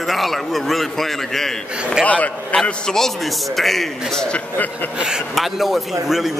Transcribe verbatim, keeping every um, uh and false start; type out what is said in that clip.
I was like, we're really playing a game. I was And I- like, and it's supposed to be staged. I know if he really